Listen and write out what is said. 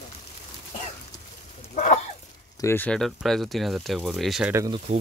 তো এই শাড়িটার প্রাইসও 3000 টাকা পড়বে। এই শাড়িটা কিন্তু খুব।